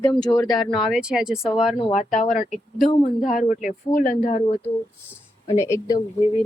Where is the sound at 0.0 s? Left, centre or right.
Centre.